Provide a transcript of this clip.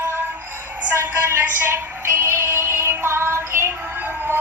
సకల శక్తి మాకిమ్ము.